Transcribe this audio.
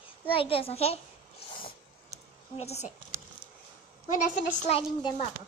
Like this, okay? Let me just say. When I finish lining them up.